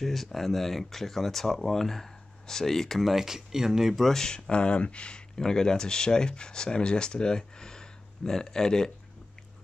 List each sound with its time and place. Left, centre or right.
0.0 s speech: centre
3.9 s speech: centre
4.5 s speech: left
5.4 s speech: centre